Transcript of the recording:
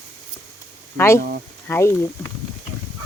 ไห ไหอีก